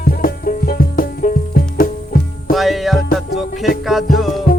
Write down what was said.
পায়ে আলতা চোখে কাজল।